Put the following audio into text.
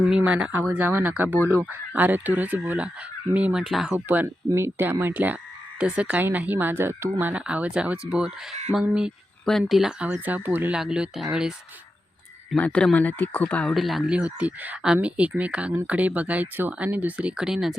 तुम्ही मला आवजावं नका बोलू, आरतुरच बोला. मी म्हटलं, अहो पण. त्या म्हटल्या, तसं काही नाही माझं, तू मला आवजावच बोल. मग मी पण तिला आवजाव बोलू लागलो. त्यावेळेस मात्र मला ती खूप आवडू लागली होती. आम्ही एकमेकांकडे बघायचो आणि दुसरीकडे नजर.